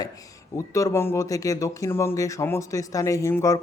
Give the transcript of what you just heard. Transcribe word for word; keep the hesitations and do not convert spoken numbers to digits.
উত্তরবঙ্গ থেকে দক্ষিণবঙ্গে সমস্ত স্থানে হিমঘর।